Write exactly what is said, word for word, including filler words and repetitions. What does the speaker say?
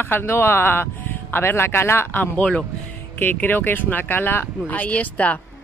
Bajando a, a ver la cala Ambolo, que creo que es una cala nudista. Ahí está.